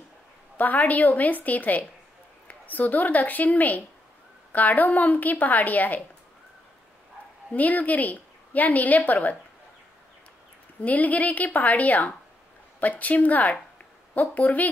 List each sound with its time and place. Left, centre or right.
0.6 s a woman's voice: left
7.5 s a woman's voice: left
10.8 s a woman's voice: left